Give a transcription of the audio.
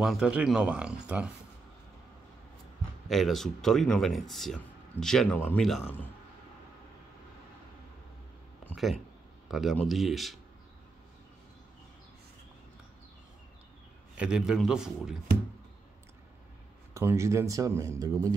53,90 era su Torino-Venezia, Genova-Milano. Ok? Parliamo di ieri. Ed è venuto fuori coincidenzialmente, come